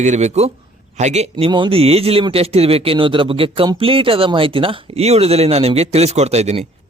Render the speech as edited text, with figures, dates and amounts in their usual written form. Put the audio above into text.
ಇರಬೇಕು, ಹಾಗೆ ನಿಮ್ಮ ಒಂದು ಏಜ್ ಲಿಮಿಟ್ ಎಷ್ಟಿರಬೇಕು ಎನ್ನುವುದರ ಬಗ್ಗೆ ಕಂಪ್ಲೀಟ್ ಆದ ಮಾಹಿತಿನ ಈ ವಿಡಿಯೋದಲ್ಲಿ ನಾನು ನಿಮಗೆ ತಿಳಿಸ್ಕೊಡ್ತಾ ಇದ್ದೀನಿ.